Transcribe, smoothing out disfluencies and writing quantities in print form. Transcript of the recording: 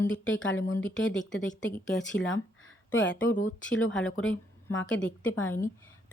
কালী মন্দিরটাই দেখতে দেখতে গেছিলাম। তো এত রোদ ছিল, ভালো করে মাকে দেখতে পাইনি।